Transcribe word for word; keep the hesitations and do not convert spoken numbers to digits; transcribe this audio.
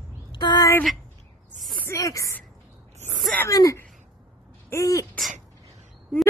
Five, six, seven, eight.